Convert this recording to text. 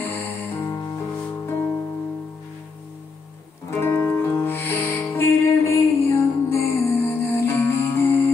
이름이 없는 우리는.